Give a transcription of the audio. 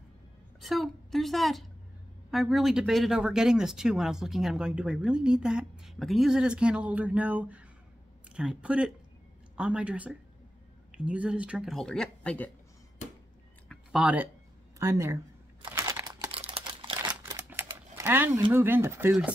So there's that. I really debated over getting this too when I was looking at it. I'm going, do I really need that? Am I going to use it as a candle holder? No. Can I put it on my dresser and use it as a trinket holder? Yep, I did. Bought it. I'm there. And we move into food.